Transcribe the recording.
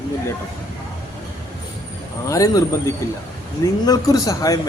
ഒന്നുമില്ല കേട്ടോ, ആരെയും നിർബന്ധിക്കില്ല. നിങ്ങൾക്കൊരു സഹായം.